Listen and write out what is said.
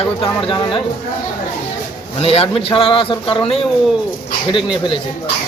তো আমার জানা নাই, মানে অ্যাডমিট ছাড়া আসার কারণেই ও হেডেক নিয়ে ফেলেছে।